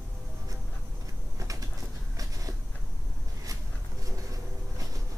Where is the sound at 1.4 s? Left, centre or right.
Right.